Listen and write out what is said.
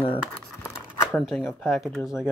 Their printing of packages, I guess.